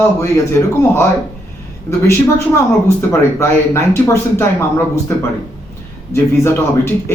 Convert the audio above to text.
হয়ে গেছে, এরকমও হয়। কিন্তু বেশিরভাগ সময় আমরা বুঝতে পারি, প্রায় 90% টাইম আমরা বুঝতে পারি যে ভিসাটা হবে। ঠিক।